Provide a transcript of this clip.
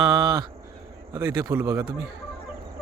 आता इथे फुल बघा तुम्ही.